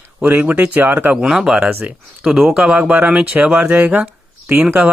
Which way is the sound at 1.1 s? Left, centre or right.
Centre.